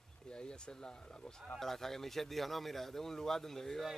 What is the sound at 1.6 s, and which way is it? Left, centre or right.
Speech, centre.